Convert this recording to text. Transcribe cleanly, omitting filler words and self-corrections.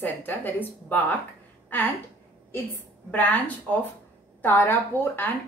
Center, that is BARC, and its branch of Tarapur and